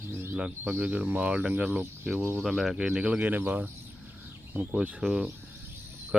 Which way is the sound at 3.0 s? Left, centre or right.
Right.